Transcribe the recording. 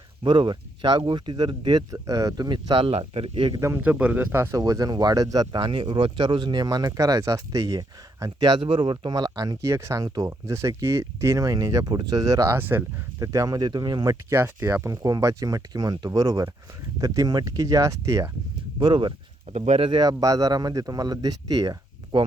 बरोबर. ह्या गोष्टी जर देत तुम्ही चालला तर एकदम जबरदस्त असं वजन वाढत जातं आणि रोजच्या रोज नियमानं करायचं असतं हे. आणि त्याचबरोबर तुम्हाला आणखी एक सांगतो, जसं की 3 महिन्याच्या पुढचं जर असेल तर त्यामध्ये तुम्ही मटकी असते, आपण कोंबाची मटकी म्हणतो, बरोबर. तर ती मटकी जी असते या, बरोबर, आता बऱ्याच या बाजारामध्ये तुम्हाला दिसते या.